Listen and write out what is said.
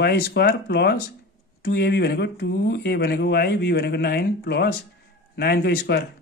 Y square plus 2ab भनेको 2a भनेको why, be भनेको 9 प्लस 9को स्क्वायर।